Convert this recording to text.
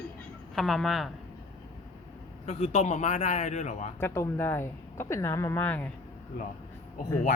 ทำมาม่า ก็คือต้มมาม่าได้ด้วยเหรอวะ ก็ต้มได้ ก็เป็นน้ำมาม่าไง เหรอ โอ้โหไหว